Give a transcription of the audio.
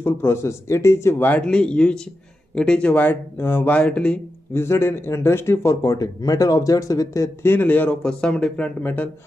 Process. It is widely used in industry for coating metal objects with a thin layer of some different metal.